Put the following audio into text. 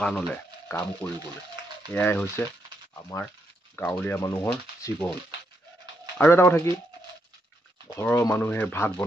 বাগানলৈ কাম কৰিবলৈ। এয়াই হৈছে আমাৰ গাঁৱলীয়া মানুহৰ জীৱন। আৰু এটা কথা কি, ঘৰৰ মানুহে ভাত।